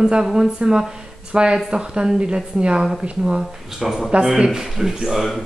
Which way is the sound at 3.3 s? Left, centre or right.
Centre.